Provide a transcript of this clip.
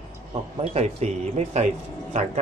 บอกไม่ใส่สีไม่ใส่สาร